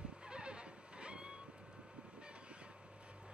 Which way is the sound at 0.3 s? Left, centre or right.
Right.